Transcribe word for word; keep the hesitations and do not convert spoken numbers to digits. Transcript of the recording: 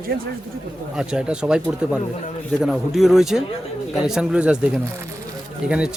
Gents ladies দুটোই পরতে পারবে। আচ্ছা, এটা সবাই পড়তে পারবে। যেখানে হুডিও রয়েছে, কালেকশানগুলো জাস্ট দেখে নাও এখানে।